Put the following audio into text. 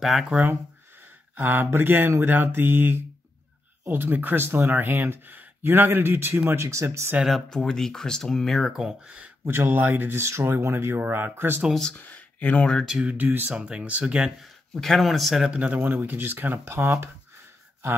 Backrow. But again, without the Ultimate Crystal in our hand, you're not going to do too much except set up for the Crystal Miracle, which will allow you to destroy one of your crystals in order to do something. So again, we kind of want to set up another one that we can just kind of pop.